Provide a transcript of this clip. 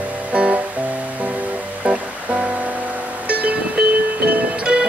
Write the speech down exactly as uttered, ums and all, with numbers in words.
(no speech)